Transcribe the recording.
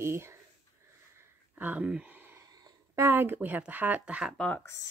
Bag, we have the hat, the Hatbox.